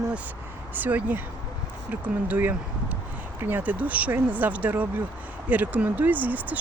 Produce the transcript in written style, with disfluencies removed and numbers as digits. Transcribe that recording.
Сьогодні рекомендую прийняти душ, що я не завжди роблю, і рекомендую з'їсти.